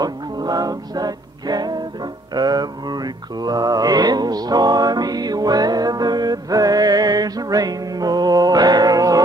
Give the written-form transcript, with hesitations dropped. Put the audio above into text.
Clouds that gather, Every cloud. In stormy weather, there's a rainbow. There's a